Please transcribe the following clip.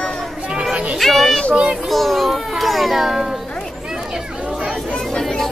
Tropical Paradise.